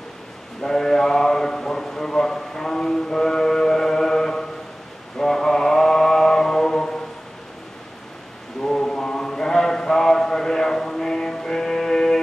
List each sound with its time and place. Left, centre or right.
0.6 s a sound: centre
5.1 s mantra: centre
8.6 s mantra: centre